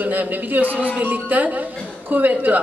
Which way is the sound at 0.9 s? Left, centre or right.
Right.